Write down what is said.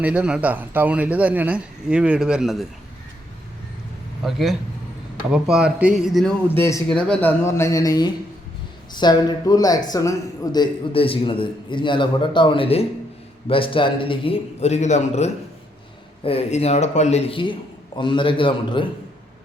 ടൗണിലാണ് കേട്ടോ, ടൗണിൽ തന്നെയാണ് ഈ വീട് വരുന്നത്. ഓക്കെ, അപ്പോൾ പാർട്ടി ഇതിന് ഉദ്ദേശിക്കുന്ന വില എന്ന് പറഞ്ഞു കഴിഞ്ഞാൽ 72 ലാക്സാണ് ഉദ്ദേശിക്കുന്നത്. ഇരിഞ്ഞാലക്കുട ടൗണിൽ ബസ് സ്റ്റാൻഡിലേക്ക് 1 കിലോമീറ്റർ, ഇരിഞ്ഞാലക്കുട പള്ളിയിലേക്ക് 1.5 കിലോമീറ്റർ.